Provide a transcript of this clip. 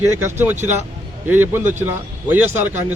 ఏ కష్టం వచ్చినా, ఏ ఇబ్బంది వచ్చినా వైఎస్ఆర్ కాంగ్రెస్.